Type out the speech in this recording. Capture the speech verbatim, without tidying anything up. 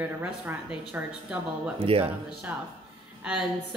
At a restaurant, they charge double what we've got on Yeah. the shelf. And so.